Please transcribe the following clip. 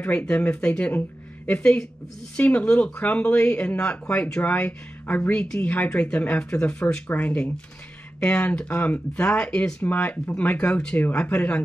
Them if they didn't, if they seem a little crumbly and not quite dry, I re-dehydrate them after the first grinding. And that is my go-to. I put it on.